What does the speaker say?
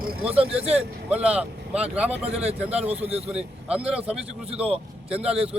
మోసం చేసి మళ్ళా మా గ్రామ ప్రజలే చందాలు వసూలు చేసుకుని అందరం సమిష్టి కృషితో చందాలు వేసుకుని.